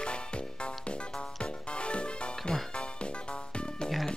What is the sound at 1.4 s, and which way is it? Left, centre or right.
Music, left.